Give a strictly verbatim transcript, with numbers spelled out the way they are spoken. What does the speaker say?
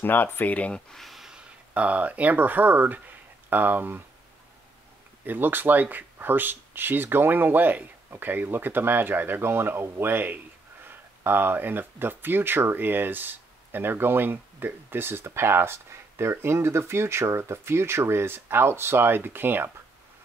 Not fading. Uh, Amber Heard, um, it looks like her she's going away. Okay, look at the Magi. They're going away. Uh, and the, the future is, and they're going, this is the past, they're into the future. The future is outside the camp.